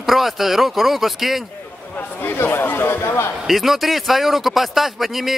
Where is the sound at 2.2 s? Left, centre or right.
Left.